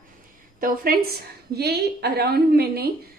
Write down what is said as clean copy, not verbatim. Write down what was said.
तो फ्रेंड्स, ये अराउंड मैंने